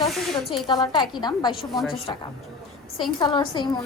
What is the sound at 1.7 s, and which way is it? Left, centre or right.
Speech, centre.